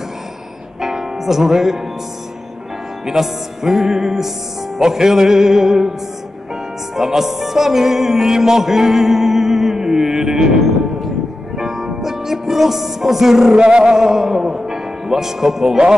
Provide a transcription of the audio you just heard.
Зажурився і на спис похилився, став на самій могилі. Та Дніпро спозирав, важко плакав.